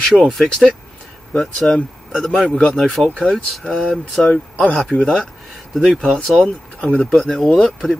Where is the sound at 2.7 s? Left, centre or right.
Centre.